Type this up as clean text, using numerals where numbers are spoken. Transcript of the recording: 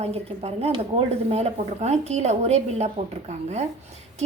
வாங்கியிருக்கேன் பாருங்கள். அந்த கோல்டு இது மேலே போட்டிருக்காங்க, கீழே ஒரே பில்லாக போட்டிருக்காங்க.